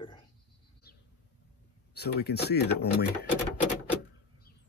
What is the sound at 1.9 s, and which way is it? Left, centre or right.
Speech, left.